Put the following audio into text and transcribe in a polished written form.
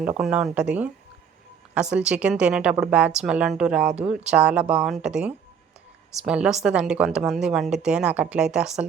ఉండకుండా ఉంటుంది. అసలు చికెన్ తినేటప్పుడు బ్యాడ్ స్మెల్ అంటూ రాదు, చాలా బాగుంటుంది. స్మెల్ వస్తుందండి కొంతమంది వండితే, నాకు అట్లయితే అస్సలు.